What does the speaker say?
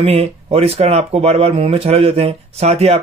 है और इस कारण आपको बार बार मुंह में छाले हो जाते हैं। साथ ही आप।